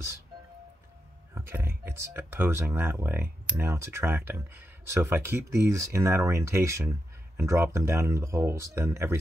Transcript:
Okay, it's opposing that way. Now it's attracting. So if I keep these in that orientation and drop them down into the holes, then everything